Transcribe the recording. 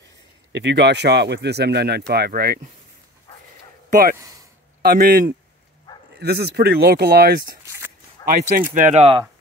If you got shot with this M995, right? But, I mean, this is pretty localized. I think that,